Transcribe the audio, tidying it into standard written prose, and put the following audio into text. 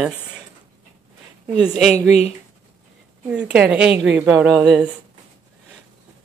I'm just angry. I'm just kind of angry about all this.